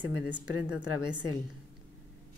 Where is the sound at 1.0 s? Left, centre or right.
Centre.